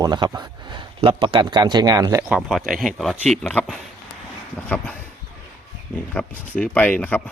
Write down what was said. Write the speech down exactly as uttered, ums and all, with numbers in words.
นะครับ รับประกันการใช้งานและความพอใจให้ตลอดชีพนะครับ นะครับ นี่ครับซื้อไปนะครับ